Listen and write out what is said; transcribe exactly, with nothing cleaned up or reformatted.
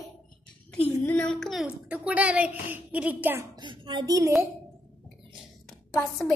ഇന്ന് നമുക്ക് മുത്തുക്കൂട അലങ്കരിക്കാം. അതിന് പസ.